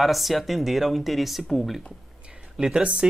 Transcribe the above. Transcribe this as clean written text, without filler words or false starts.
Para se atender ao interesse público. Letra C.